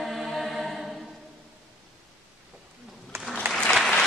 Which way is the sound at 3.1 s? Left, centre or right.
Right.